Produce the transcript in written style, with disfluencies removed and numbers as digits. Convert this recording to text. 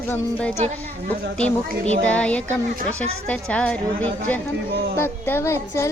భజే. భుక్తిముక్తిదాయకం ప్రశస్తచారు విగ్రహం భక్తవత్సలం.